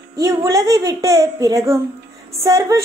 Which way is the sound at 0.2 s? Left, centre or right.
Centre.